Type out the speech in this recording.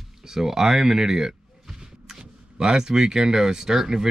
So I am an idiot. Last weekend I was starting a